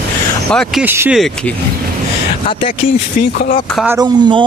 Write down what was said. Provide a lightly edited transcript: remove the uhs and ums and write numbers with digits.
Olha que chique. Até que enfim colocaram um nome.